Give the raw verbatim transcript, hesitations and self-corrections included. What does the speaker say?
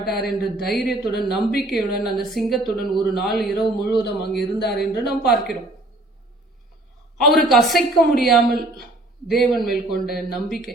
என்று தைரியத்துடன், நம்பிக்கையுடன் அந்த சிங்கத்துடன் ஒரு நாள் இரவு முழுவதும் அங்கே இருந்தார் என்று நாம் பார்க்கிறோம். அவருக்கு அசைக்க முடியாமல் தேவன் மேல் கொண்ட நம்பிக்கை.